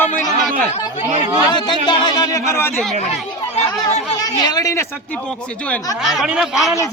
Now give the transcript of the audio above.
મહિનો ના થાય. હવે ત્રણ દાડા દાડિયા કરવા દે. મેલડીને શક્તિ પોકશે જો એને. પણ એના પાણાને.